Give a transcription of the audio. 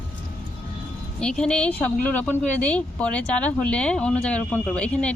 এখানে সবগুলো রোপণ করে দিই, পরে চারা হলে অন্য জায়গায় রোপণ করবো। এখানে।